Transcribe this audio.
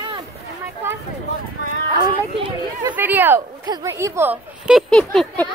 In my classes. I was making a YouTube video because we're evil.